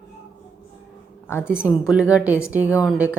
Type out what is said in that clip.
అతి సింపుల్గా టేస్టీగా ఉండే.